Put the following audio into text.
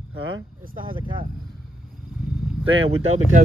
Huh? It still has a cat. Damn, without the cat.